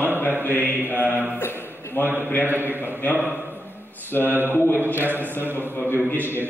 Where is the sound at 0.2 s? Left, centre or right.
Left.